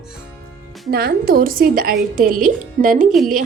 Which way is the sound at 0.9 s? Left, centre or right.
Right.